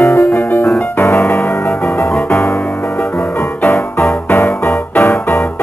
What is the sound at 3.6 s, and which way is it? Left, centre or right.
Music, left.